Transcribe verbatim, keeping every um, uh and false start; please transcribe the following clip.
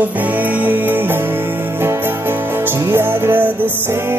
Ouvir, te agradecer.